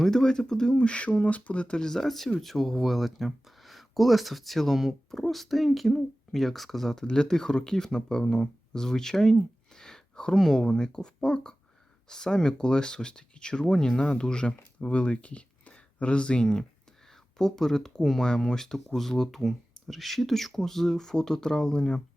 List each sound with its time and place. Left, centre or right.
0.0 s speech: centre
0.8 s speech: left
1.8 s speech: centre
7.0 s speech: centre